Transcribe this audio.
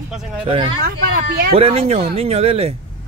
Sí. Más para piernas. Pure niño, niño, dele.